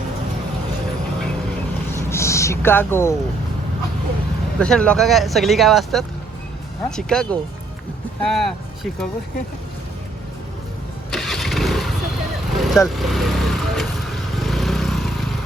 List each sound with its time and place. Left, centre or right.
2.0 s a sound: centre
4.6 s speech: centre
11.1 s vehicle: centre